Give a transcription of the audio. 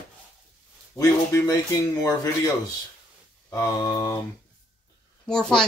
We will be making more videos. More fun.